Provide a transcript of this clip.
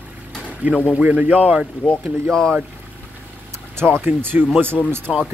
You know, when we're in the yard, walking the yard, talking to Muslims, talking